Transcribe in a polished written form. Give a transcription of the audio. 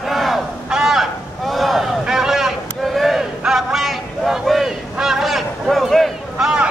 I believe that we will win. I.